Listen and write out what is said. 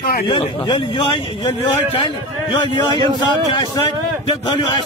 ییٚلہِ یِہوٚے چلہِ، ییٚلہِ یِہوٚے اِنصاف چھُ اَسہِ سۭتۍ، تیٚلہِ کھٲلِو اَسہِ۔